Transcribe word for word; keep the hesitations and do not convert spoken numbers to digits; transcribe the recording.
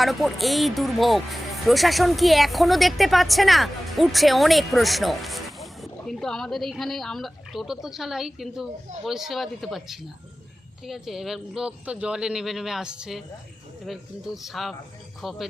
তার উপর এই দুর্ভোগ। প্রশাসন কি এখনো দেখতে পাচ্ছে না? উঠছে অনেক প্রশ্ন। কিন্তু আমাদের এইখানে আমরা টোটো তো চালাই, কিন্তু পরিষেবা দিতে পারছি না, ঠিক আছে। এবার লোক তো জলে নেমে নেমে আসছে, এবার কিন্তু সাপ খপে।